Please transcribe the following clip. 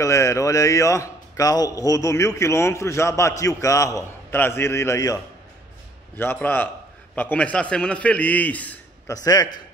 Galera, olha aí, ó. Carro rodou 1000 quilômetros, já bati o carro, ó. Traseira dele aí, ó. Já pra começar a semana feliz, tá certo?